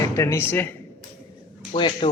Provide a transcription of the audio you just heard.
একটা নিচে, ওই একটা।